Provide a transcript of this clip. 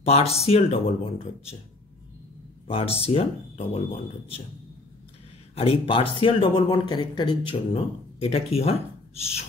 Partial double bond হচ্ছে, partial double bond হচ্ছে। আর এই partial double bond ক্যারেক্টারের জন্য এটা কি হয়?